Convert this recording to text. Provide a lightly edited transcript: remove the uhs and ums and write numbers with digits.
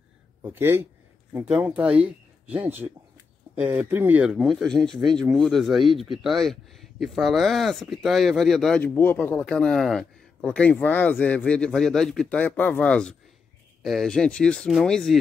Ok? Então tá aí, gente. Primeiro, muita gente vende mudas aí de pitaia e fala, ah, essa pitaia é variedade boa para colocar em vaso, é variedade de pitaia para vaso. Gente, isso não existe.